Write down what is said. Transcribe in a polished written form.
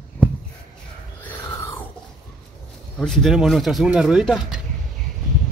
A ver si tenemos nuestra segunda ruedita.